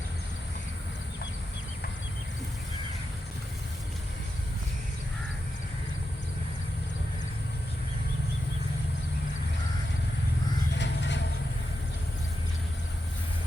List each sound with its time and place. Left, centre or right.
10.8 s vehicle: left